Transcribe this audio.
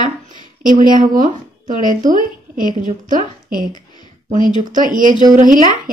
ଏଇଭଳିଆ ହେବ। ତଳେ 2, 1 ଯୁକ୍ତ 1, ପୁଣି ଯୁକ୍ତ ଇଏ ଯେଉଁ ରହିଲା।